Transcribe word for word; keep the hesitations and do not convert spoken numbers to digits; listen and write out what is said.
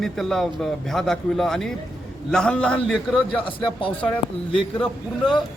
त्यांना भ्या दाखविला आणि लहान लहान लेकरं ज्या असल्या पावसाळ्यात लेकरं पूर्ण.